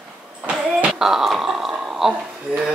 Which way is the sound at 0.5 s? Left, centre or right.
Centre.